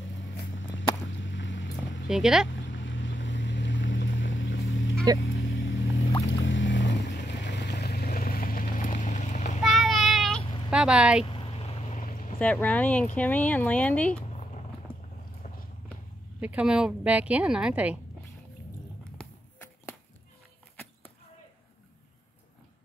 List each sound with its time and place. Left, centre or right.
0.2 s a sound: left
2.0 s a woman's voice: centre
2.5 s vehicle: left
9.6 s child singing: centre
10.7 s a woman's voice: centre
11.2 s boat: left
12.4 s a woman's voice: centre
16.3 s a woman's voice: centre
19.1 s a sound: centre